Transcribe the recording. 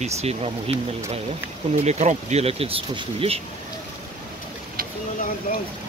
Piscine راه مهمة للغاية، يكونوا les crampes ديالها كيلصقوا شويش.